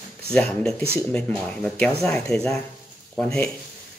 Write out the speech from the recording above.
Giảm được cái sự mệt mỏi và kéo dài thời gian quan hệ.